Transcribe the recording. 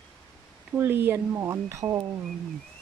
ทุเรียนหมอนทอง